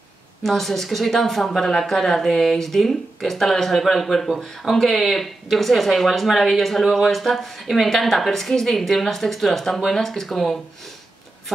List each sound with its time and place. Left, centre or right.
0.4 s speech: centre